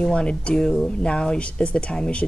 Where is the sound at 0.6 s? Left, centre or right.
Centre.